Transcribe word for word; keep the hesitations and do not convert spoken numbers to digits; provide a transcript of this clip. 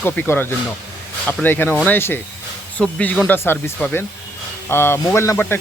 Copy করার জন্য আপনারা এখানে অনায়াসে চব্বিশ ঘন্টা সার্ভিস পাবেন। মোবাইল নাম্বারটা।